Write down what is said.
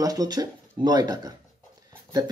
আসলো হচ্ছে 9 টাকা।